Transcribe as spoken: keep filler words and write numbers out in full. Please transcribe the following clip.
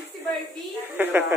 Si Barbie.